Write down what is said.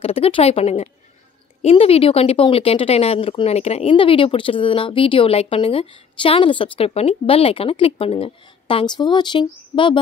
Try பண்ணுங்கள். இந்த video கண்டிப்பாக உங்களுக்கு என்டர்டைனாக இருந்திருக்கும்னு நினைக்கிறேன். இந்த வீடியோ பிடிச்சிருந்ததுன்னா வீடியோ லைக் பண்ணுங்கள், சேனலை சப்ஸ்கிரைப் பண்ணி பெல் ஐக்கானை கிளிக் பண்ணுங்கள். Thanks for வாட்சிங். பாய்.